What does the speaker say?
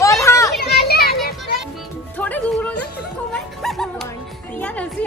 और हाँ, थोड़े दूर हो जाओ यार, हंसी।